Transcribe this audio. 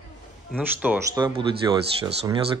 Ну что я буду делать сейчас? У меня